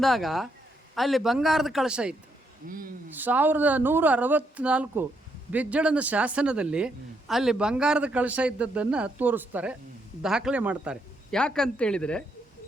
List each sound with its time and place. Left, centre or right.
0.0 s speech: centre
2.6 s speech: right
3.1 s speech: centre